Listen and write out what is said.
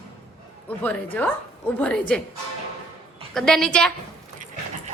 ઊભો રહેજે હો, ઊભો રહેજે. કદે નીચે.